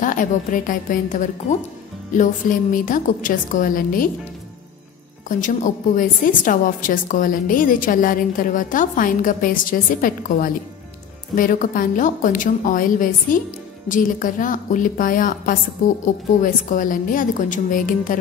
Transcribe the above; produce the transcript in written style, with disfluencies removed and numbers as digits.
Evaporate అయిపోయేంత వరకు లో ఫ్లేమ్ మీద కుక్ చేసుకోవాలండి. కొంచెం ఉప్పు వేసి స్టవ్ ఆఫ్ చేసుకోవాలండి. ఇది చల్లారిన తర్వాత ఫైన్గా పేస్ట్ చేసి పెట్టుకోవాలి. వేరొక ప్యాన్లో కొంచెం ఆయిల్ వేసి జీలకర్ర, ఉల్లిపాయ, పసుపు, ఉప్పు వేసుకోవాలండి. అది కొంచెం వేగిన తర్వాత.